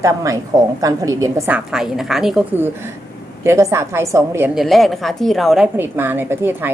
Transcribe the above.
กรรมใหม่ของการผลิตเหรียญกระสาบไทยนะคะ นี่ก็คือ เหรียญกระสาบไทย2เหรียญเหรียญแรกนะคะ ที่เราได้ผลิตมาในประเทศไทย